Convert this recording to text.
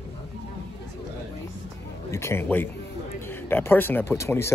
You can't wait. That person that put 27